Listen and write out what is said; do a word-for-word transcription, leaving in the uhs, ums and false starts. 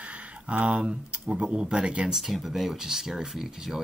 Um, we'll, we'll bet against Tampa Bay, which is scary for you because you always.